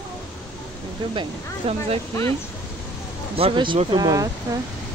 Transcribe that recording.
Muito bem, estamos aqui em Chuva de Prata.